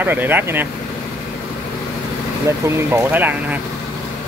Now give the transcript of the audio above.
Rồi để ráp nha anh em. Lên full nguyên bộ Thái Lan ha.